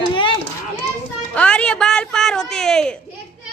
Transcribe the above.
और ये बाल पार होते हैं।